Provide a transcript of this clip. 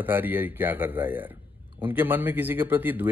बता रही है क्या कर रहा है यार। उनके मन में किसी के प्रति।